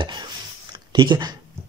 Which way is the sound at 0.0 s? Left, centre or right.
Right.